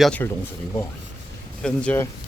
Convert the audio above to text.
지하철 동선이고 현재.